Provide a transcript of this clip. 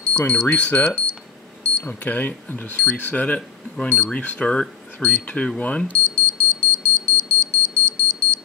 I'm going to reset. Okay, and just reset it. I'm going to restart. 3, 2, 1.